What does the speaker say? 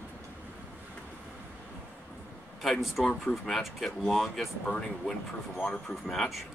Titan Stormproof Match Kit, longest burning windproof and waterproof match.